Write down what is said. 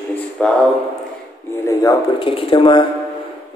Principal. E é legal porque aqui tem uma